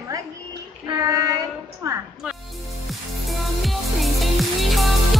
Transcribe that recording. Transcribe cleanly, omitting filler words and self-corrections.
Lagi. Bye. Mwah.